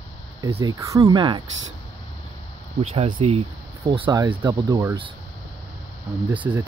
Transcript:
Is a CrewMax, which has the full-size double doors. This is a